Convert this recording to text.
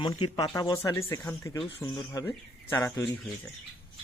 এমনকি পাতা বসালে সেখান থেকেও সুন্দরভাবে চারা তৈরি হয়ে যায়।